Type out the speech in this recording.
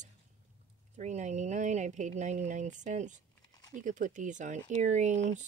$3.99. I paid 99 cents. You could put these on earrings.